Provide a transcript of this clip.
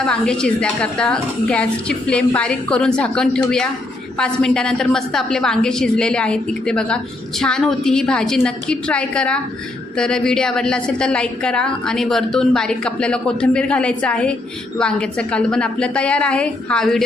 वांगे शिजण्याकरता गॅसची फ्लेम बारीक करून झाकण ठेवूया. 5 मिनिटानंतर मस्त आपले वांगे शिजलेले आहेत. इथे बघा, छान होती ही भाजी, नक्की ट्राय करा. तर व्हिडिओ आवडला असेल तर लाईक करा आणि वरतून बारीक आपल्याला कोथिंबीर घालायचं आहे. वांग्याचं कालवण आपलं तयार आहे. हा व्हिडिओ.